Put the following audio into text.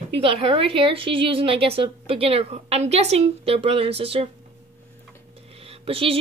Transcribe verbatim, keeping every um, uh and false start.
You got her right here. She's using, I guess, a beginner. I'm guessing they're brother and sister. But she's